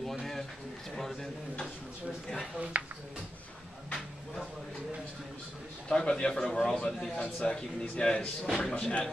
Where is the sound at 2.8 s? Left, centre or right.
Right.